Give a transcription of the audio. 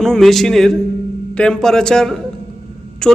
কোনো মেশিনের টেম্পারেচার।